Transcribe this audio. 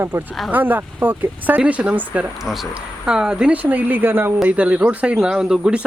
ಹೌದಾ, okay sir. Dinesh ನಮಸ್ಕಾರ. ನಮಸ್ತೆ. ದಿನೇಶನ, ಇಲ್ಲಿಗ ನಾವು ಇದರಲ್ಲಿ ರೋಡ್ ಸೈಡ್ನ ಒಂದು ಗುಡಿಸಲು.